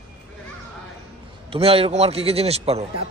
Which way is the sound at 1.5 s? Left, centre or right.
Right.